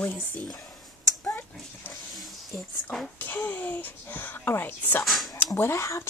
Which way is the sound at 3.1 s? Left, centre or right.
Left.